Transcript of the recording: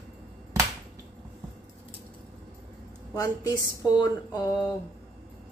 1 teaspoon of